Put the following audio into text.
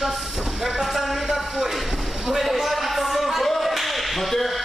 Мой пацан не такой. Мате.